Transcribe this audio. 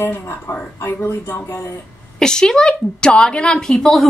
That part. I really don't get it. Is she like dogging on people who